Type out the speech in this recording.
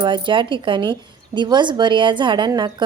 ज्या ठिकाणी दिवसभर या झाडांना.